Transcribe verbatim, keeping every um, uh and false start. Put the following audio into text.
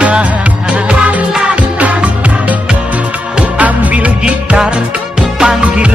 Ku ambil gitar, ku panggil.